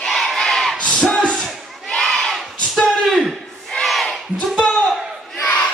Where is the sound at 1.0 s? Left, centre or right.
Centre.